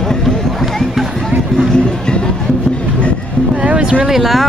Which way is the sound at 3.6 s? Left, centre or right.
Right.